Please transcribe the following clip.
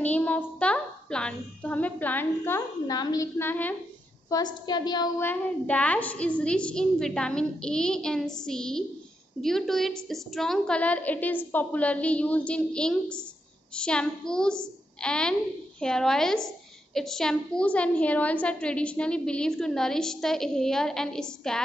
Name of the plant. तो हमें plant का नाम लिखना है। First क्या दिया हुआ है, dash is rich in vitamin A and C. Due to its strong colour it is popularly used in inks, shampoos and hair oils. Its shampoos and hair oils are traditionally believed to nourish the hair and scalp.